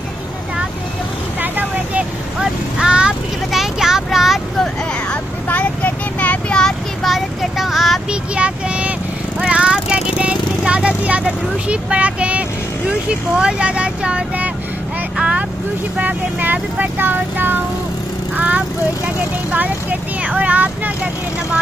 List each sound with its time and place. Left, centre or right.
2.4 s vehicle: centre
5.1 s vehicle: left
6.5 s a sound: centre
7.1 s vehicle: centre
8.1 s vehicle: centre
13.4 s speech: centre
15.1 s vehicle: centre
16.0 s speech: right